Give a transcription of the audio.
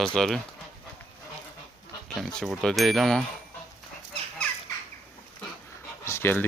Bazıları kendisi burada değil ama biz geldik.